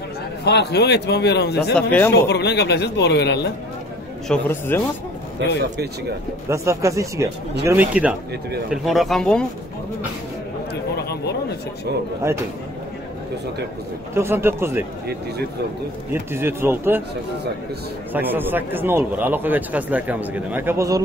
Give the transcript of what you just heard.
Farq yo'q, e'tibor beramiz desa, Dastavka ham bor. Shofir bilan gaplashasiz, boraveradilar. Shofiri siz emasmi? Dastavka ichiga. Dastavkasi ichiga. 22 dan. Telefon raqami bormi? Telefon raqami bor uni ichida. Ayting. 99lik. 99lik. 736 736 88 88 01. Aloqaga chiqasizlar akamizga demak. Aka, bozor.